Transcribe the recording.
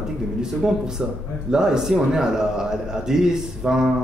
De millisecondes pour ça. Là, ici, on est à 10, 20.